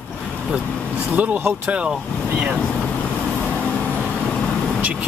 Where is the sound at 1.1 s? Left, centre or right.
Right.